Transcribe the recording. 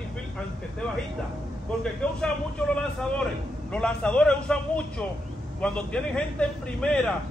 Field, aunque esté bajita. Porque ¿qué usan mucho los lanzadores? Los lanzadores usan mucho cuando tienen gente en primera.